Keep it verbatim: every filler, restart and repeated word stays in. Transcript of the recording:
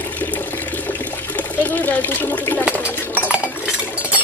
এগুলো দেয় গুটি মুটিগুলো।